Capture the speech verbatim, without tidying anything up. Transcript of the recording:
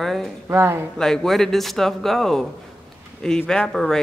Right? Right. Like, where did this stuff go? It evaporated.